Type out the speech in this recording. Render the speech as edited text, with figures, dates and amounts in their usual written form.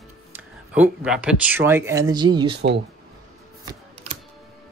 Oh, Rapid Strike Energy, useful.